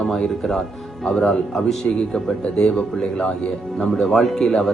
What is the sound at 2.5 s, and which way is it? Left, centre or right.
Speech, left.